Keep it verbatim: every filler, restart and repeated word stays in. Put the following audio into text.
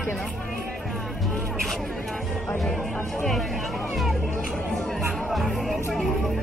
Aqui não. Olha aí, acho que é infantil.